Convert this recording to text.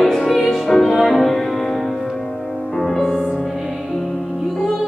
Each morning. Say you.